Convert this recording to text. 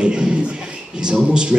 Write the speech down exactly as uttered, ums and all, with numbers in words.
He's almost ready.